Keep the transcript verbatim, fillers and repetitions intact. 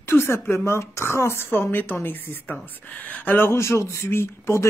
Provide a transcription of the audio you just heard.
Tout simplement transformer ton existence. Alors aujourd'hui, pour